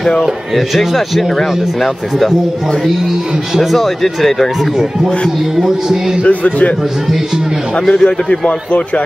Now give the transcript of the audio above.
Hill. Yeah, Jake's not shitting around with this announcing stuff. This is all I did today during school. This is legit. I'm gonna be like the people on FloTrack.